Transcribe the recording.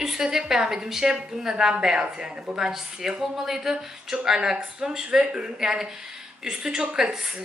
Üstte tek beğenmediğim şey bu neden beyaz yani. Bu bence siyah olmalıydı. Çok alakasız olmuş ve ürün yani üstü çok kalitesiz.